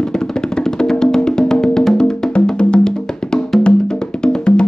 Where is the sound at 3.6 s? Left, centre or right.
Left.